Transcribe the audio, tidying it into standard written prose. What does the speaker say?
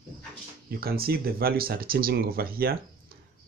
You can see the values are changing over here.